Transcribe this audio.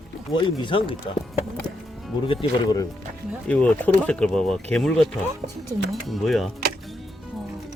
와, 이거 이상한 거 있다. 모르겠다, 이거. 뭐야? 이거 초록 색깔 봐봐. 괴물 같아. 진짜네. 이거 뭐야? 어.